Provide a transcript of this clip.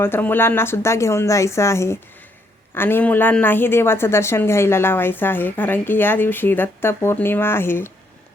तर मुलांनासुद्धा घेऊन जायचं आहे आणि मुलांनाही देवाचं दर्शन घ्यायला लावायचं आहे, कारण की या दिवशी दत्त पौर्णिमा आहे.